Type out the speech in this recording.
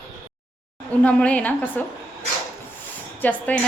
उन्हामुळे आहे ना कसं जास्त आहे ना.